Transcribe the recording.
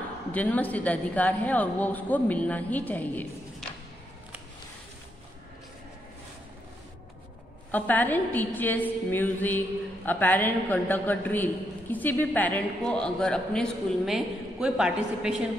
जन्मसिद्ध अधिकार है और वो उसको मिलना ही चाहिए। A parent teaches music, a parent conduct a drill. किसी भी पेरेंट को अगर अपने स्कूल में कोई पार्टिसिपेशन